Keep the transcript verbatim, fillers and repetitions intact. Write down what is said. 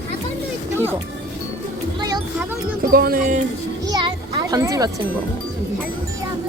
가방도 있어. 이거. 엄마, 여기 가방도 그거는 이 안, 안에 반지 같은 거. 반지랑.